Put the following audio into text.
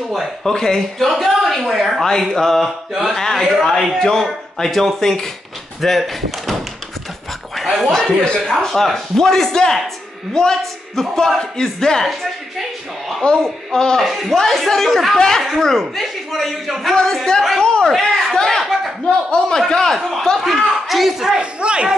Away. Okay. Don't go anywhere. I don't think that. What the fuck? Why I want to be a good house guest. What is that? What the fuck is that? It's just your chainsaw. Oh, why is that in your bathroom? This is what I use on house What is that right? for? Yeah, Stop! Okay, what the No, oh my god! Come on. Fucking Jesus Christ!